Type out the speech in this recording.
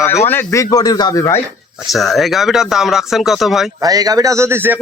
অনেক বিগ বডির গাভী ভাই। আচ্ছা, এই গাভীটার দাম রাখছেন কত ভাই? ভাই এই গাভীটা যদি যে